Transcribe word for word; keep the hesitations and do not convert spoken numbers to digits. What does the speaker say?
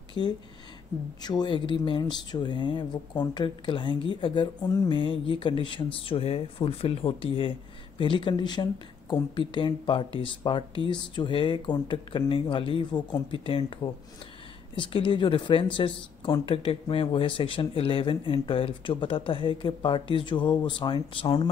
कि जो एग्रीमेंट्स जो हैं वो कॉन्ट्रैक्ट कहलाएंगी अगर उनमें ये कंडीशंस जो है फुलफिल होती है। पहली condition, competent parties, parties जो है कॉन्ट्रैक्ट करने वाली वो कॉम्पिटेंट हो। इसके लिए जो रेफरेंस है कॉन्ट्रैक्ट एक्ट में वो है section eleven and twelve, जो बताता है कि पार्टीज़ जो हो वो साउंड।